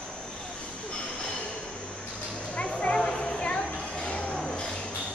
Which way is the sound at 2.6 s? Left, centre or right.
Left.